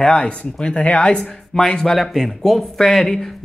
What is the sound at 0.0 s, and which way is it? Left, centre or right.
Speech, left.